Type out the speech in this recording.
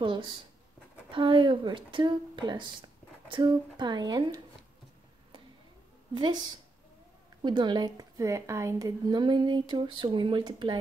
Equals pi over 2 plus 2 pi n. This, we don't like the I in the denominator, so we multiply.